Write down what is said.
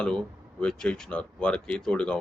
చేయుచున్నారు. వారికి తోడుగా.